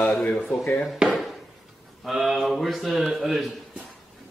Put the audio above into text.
Do we have a full can? Where's the others?